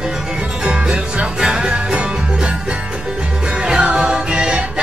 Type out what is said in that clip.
Well, South Carolina.